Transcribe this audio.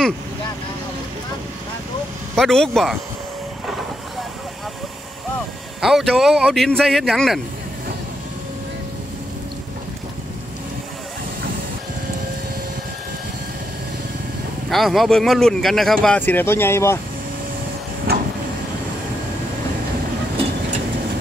ปลาดุกบ่ เอา เจ้าเอาดินใส่เฮ็ดหยังนั่น เอา มาเบิ่งมาลุ้นกันนะครับ ว่าสิได้ตัวใหญ่บ่